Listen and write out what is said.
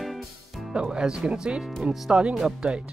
So as you can see, installing update.